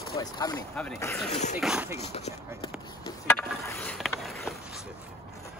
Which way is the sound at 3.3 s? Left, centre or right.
Centre.